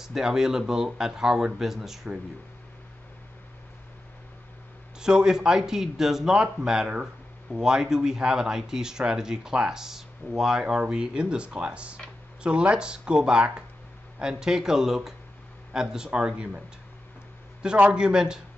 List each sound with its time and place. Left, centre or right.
0.0 s speech: centre
5.0 s speech: centre
17.8 s speech: centre